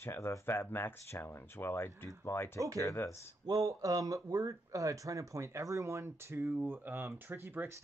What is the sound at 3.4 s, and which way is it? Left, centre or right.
Speech, right.